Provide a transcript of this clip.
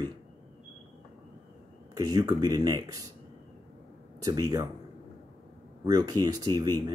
Because you could be the next to be gone. Real Kenz TV, man.